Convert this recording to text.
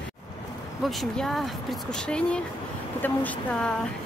В общем, я в предвкушении, потому что